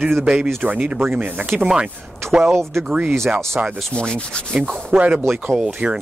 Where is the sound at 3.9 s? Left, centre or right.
Centre.